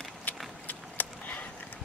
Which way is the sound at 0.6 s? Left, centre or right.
Left.